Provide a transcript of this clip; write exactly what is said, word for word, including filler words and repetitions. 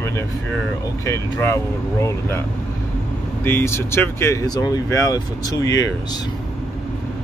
If you're okay to drive over the road or not. The certificate is only valid for two years.